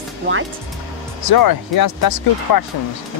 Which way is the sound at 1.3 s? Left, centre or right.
Left.